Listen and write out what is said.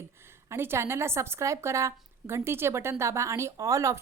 आणि चॅनलला सबस्क्राईब करा, घंटीचे बटन दाबा आणि ऑल ऑप्शन.